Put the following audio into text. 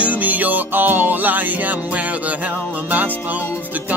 Me, you're all I am. Where the hell am I supposed to go?